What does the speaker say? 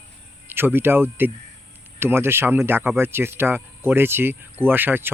ছবিটাও তোমাদের সামনে দেখাবার চেষ্টা করেছি। কুয়াশার।